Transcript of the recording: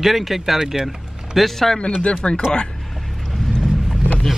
Getting kicked out again. This time in a different car.